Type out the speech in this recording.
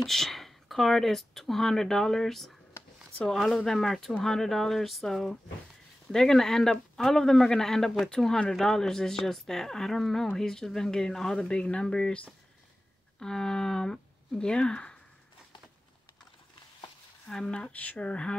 Each card is $200. So all of them are $200. So they're going to end up, all of them are going to end up with $200. It's just that, I don't know. He's just been getting all the big numbers. Yeah. I'm not sure how.